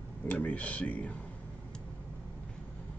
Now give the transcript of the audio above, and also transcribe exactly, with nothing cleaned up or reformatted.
Let me see.